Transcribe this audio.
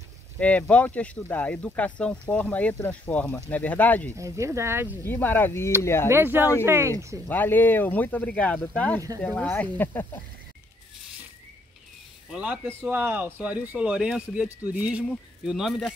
Volte a estudar. Educação forma e transforma, não é verdade? É verdade. Que maravilha! Beijão, gente! Valeu, muito obrigado, tá? Até mais. Olá, pessoal, sou Arilson Lourenço, guia de turismo, e o nome dessa